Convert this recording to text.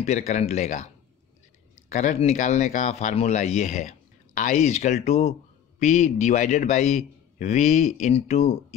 Ampere current लेगा। Current निकालने का फार्मूला ये है, I equal to P divided by V into।